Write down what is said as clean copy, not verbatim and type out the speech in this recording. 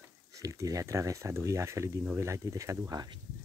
Se ele tiver atravessado o riacho ali de novo, ele vai ter deixado o rastro.